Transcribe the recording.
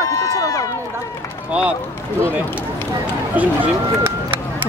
그때처럼 다 없는다. 아, 그러네. 조심 조심.